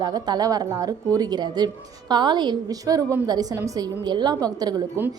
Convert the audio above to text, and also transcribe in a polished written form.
தல வரலாறு கூறுகிறது. காலையில் விஸ்வரூபம் தரிசனம் செய்யும் எல்லா பக்தர்களுக்கும்.